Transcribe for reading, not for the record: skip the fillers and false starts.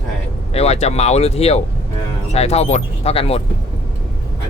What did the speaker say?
ใช่ ไม่ว่าจะเหมาหรือเที่ยว ใส่เท่าหมดเท่ากันหมด อัน